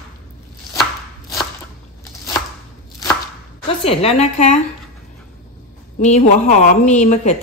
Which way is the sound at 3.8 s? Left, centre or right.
Left.